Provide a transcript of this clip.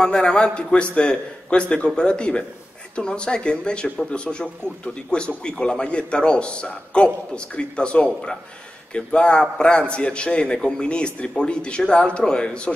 Mandare avanti queste cooperative. E tu non sai che invece è proprio socio occulto di questo qui con la maglietta rossa, COP scritta sopra, che va a pranzi e cene con ministri, politici ed altro, è il socio.